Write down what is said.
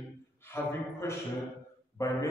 Have been questioned by many.